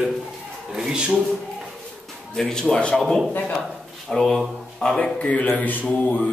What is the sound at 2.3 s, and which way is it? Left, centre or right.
Speech, centre.